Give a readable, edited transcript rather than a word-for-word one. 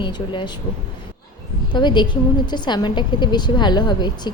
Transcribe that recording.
নিয়ে চলে আসবো। তবে দেখে মনে হচ্ছে স্যামনটা খেতে বেশি ভালো হবে।